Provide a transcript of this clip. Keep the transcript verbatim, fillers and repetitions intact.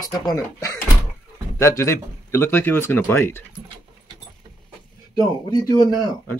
Step on it. That, do they, it looked like it was gonna bite. Don't. What are you doing now? I'm